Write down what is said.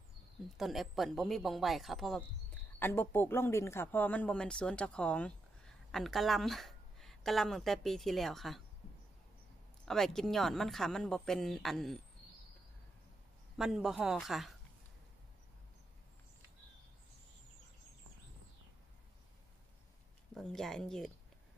ต้นแอปเปิลบ่มีบ่องไว้ค่ะ เพราะว่าอันบ่ปลูกลงดินค่ะ เพราะว่ามันบ่แม่นสวนเจ้าของ อันกะหล่ำ กะหล่ำตั้งแต่ปีที่แล้วค่ะ เอาไว้กินยอดมันค่ะ มันบ่เป็นอัน มันบ่ห่อค่ะ เบิ่งหญ้าอันยืด